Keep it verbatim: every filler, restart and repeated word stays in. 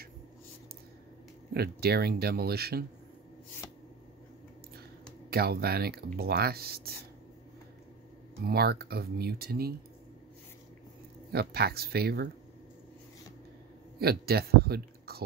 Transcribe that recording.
Got a Daring Demolition. Galvanic Blast. Mark of Mutiny. Got Pack's Favor. Got Death Hood.